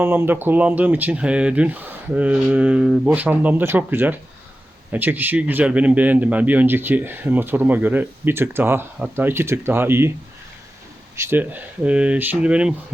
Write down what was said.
Anlamda kullandığım için dün boş anlamda çok güzel. Yani çekişi güzel, benim beğendim. Yani bir önceki motoruma göre bir tık daha, hatta iki tık daha iyi. İşte şimdi benim